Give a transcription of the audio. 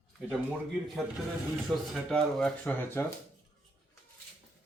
এটা মুরগির ক্ষেত্রে 200 সেটার ও 100 হ্যাচার।